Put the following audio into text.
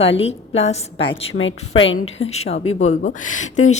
Colleague plus batchmate, friend সবই বলবো। তো।